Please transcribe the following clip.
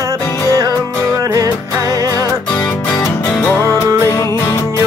IBM running high. One lane.